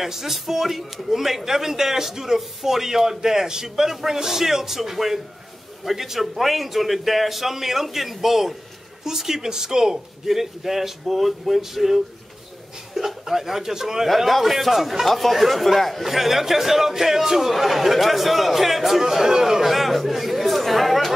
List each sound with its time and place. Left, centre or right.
0.0 s a man's voice: centre
14.0 s a man's voice: centre
16.0 s a man's voice: centre
17.5 s speech: centre